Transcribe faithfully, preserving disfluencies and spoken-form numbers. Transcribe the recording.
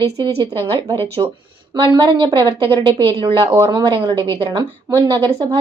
പരിസ്ഥിതി ചിത്രങ്ങൾ വരച്ചു. മൺമറഞ്ഞ പ്രവർത്തകരുടെ പേരിലുള്ള ഓർമ്മമരങ്ങളുടെ വിതരണം മുൻ നഗരസഭാ.